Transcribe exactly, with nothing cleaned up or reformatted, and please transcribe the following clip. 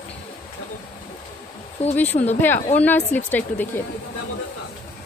খুবই সুন্দর। ভাইয়া ওড়নার স্লিভসটা একটু দেখিয়ে দিন।